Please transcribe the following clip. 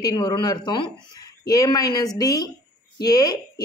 18 வரும்னு அர்த்தம். A minus D A.